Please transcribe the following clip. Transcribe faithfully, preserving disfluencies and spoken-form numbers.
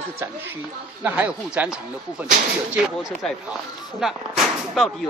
是展区，那还有副展场的部分，就是有接驳车在跑。那到底有？